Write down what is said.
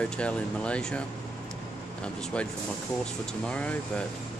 Hotel in Malaysia. I'm just waiting for my course for tomorrow, but